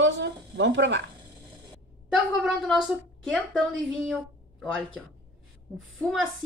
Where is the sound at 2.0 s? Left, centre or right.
Centre.